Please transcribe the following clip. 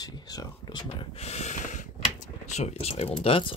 So it doesn't matter. So yes, I want that.